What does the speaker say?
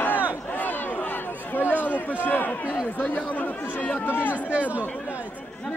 Заяву пиши, Попію, заяву напиши, як тобі не стидно.